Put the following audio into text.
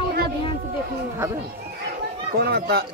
उतना ध्यान से देखनी। थाहा भएन? कोनो बात।